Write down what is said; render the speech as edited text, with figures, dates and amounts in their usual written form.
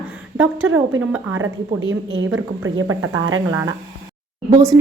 Doctor റോബിനും ആരതി പൊടിയും ഏവർക്കും പ്രിയപ്പെട്ട താരങ്ങളാണ്. ബിഗ് ബോസിന്.